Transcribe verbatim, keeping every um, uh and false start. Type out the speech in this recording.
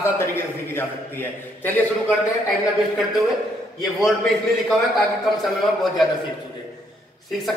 आसान तरीके से सीखी जा सकती है। चलिए शुरू करते हैं, टाइम ना वेस्ट करते हुए। ये बोर्ड पे इसलिए लिखा हुआ है ताकि कम समय में बहुत ज्यादा सीख सके सीख सकते।